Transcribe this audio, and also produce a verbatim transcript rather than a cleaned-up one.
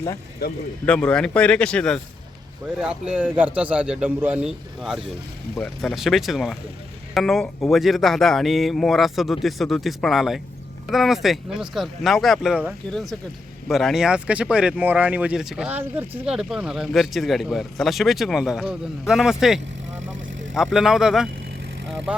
डमरू. डमरू. आणि पैरे कसे आहेत आज? पहिले आपले घरचाच आज आहे डमरू आणि अर्जुन. बरं, चला, शुभेच्छा तुम्हाला. मित्रांनो, वजीर दहा आणि मोरा सदोतीस सदोतीस पण आलाय. दादा नमस्ते. नमस्कार. नाव काय आपलं दादा? किरण सकट. बरं, आणि आज कसे पैरे आहेत मोरा आणि वजीरचे काय? आज घरचीच गाडी पाहणार आहे. घरचीच गाडी. बरं, चला, शुभेच्छा तुम्हाला दादा. हो, धन्यवाद. दादा नमस्ते. आपलं नाव दादा?